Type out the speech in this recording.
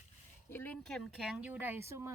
ยายลินเข้มแข็งอยู่ได้ซุมื้อ